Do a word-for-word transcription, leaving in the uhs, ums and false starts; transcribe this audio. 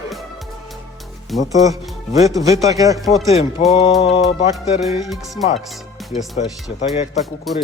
No to wy, wy tak jak po tym, po Baktery X Max jesteście, tak jak ta kukurydza.